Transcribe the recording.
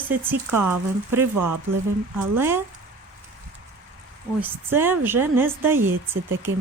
Цікавим, привабливим, але ось це вже не здається таким.